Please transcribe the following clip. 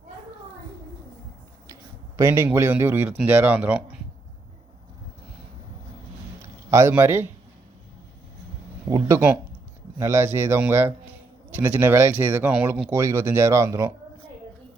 Painting கூலி வந்து ஒரு 25,000 வந்துடும். அது மாதிரி வுட்டுக்கும் நல்லா செய்தவங்க, சின்ன சின்ன வேலைகள் செய்ததுக்கும் அவங்களுக்கும் கூலி 25,000 ரூபா வந்துடும்.